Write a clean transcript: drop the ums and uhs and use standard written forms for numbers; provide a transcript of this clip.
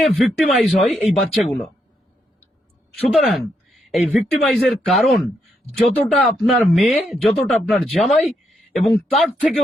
Victimise হয় এই বাচ্চাগুলো। সুতরাং এই ভিক্টিমাইজের কারণ যতটা আপনার মেয়ে, যতটা আপনার জামাই, এবং তার থেকে।